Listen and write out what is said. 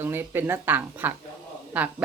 รงนี้เป็นหน้าต่างผัก